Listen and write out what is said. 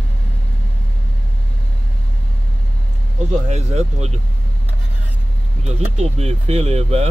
Az a helyzet, hogy ugye az utóbbi fél évben